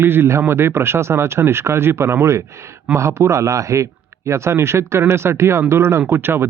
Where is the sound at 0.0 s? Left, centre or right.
Right.